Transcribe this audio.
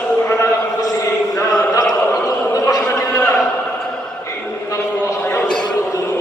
على أنفسهم لا تقنطوا من رحمة الله إن الله يغفر.